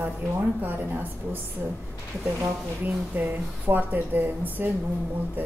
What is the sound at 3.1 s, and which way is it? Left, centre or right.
A woman's voice, right.